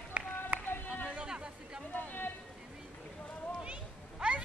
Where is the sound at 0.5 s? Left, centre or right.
Right.